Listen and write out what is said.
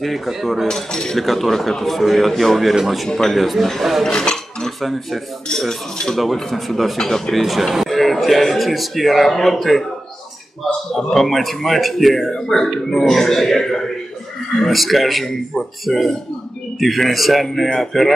Для которых это все, я уверен, очень полезно. Мы сами все с удовольствием сюда всегда приезжаем. Теоретические работы по математике, ну, скажем, вот дифференциальные операции.